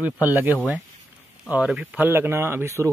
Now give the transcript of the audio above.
भी फल लगे हुए हैं और अभी फल लगना अभी शुरू।